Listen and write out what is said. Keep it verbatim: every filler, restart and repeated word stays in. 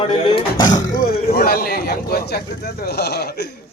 ನೋಡಲ್ಲಿ ಹೆಂಗ್.